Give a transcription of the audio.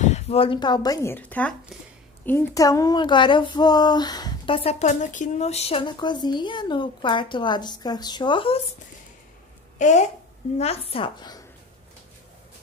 Vou limpar o banheiro, tá? Então, agora eu vou passar pano aqui no chão da cozinha, no quarto lá dos cachorros e na sala.